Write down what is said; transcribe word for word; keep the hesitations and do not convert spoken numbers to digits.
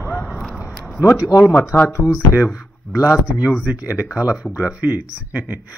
Not all matatus have blast music and colorful graphics.